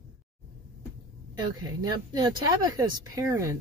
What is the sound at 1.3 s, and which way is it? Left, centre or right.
Speech, centre.